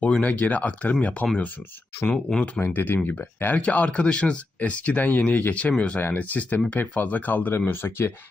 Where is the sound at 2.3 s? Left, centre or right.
Centre.